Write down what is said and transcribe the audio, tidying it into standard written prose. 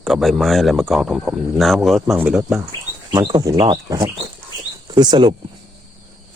ก็ใบไม้อะไรมากองถมๆน้ำก็ลดบ้างไม่ลดบ้าง มันก็เห็นรอดนะครับ คือสรุป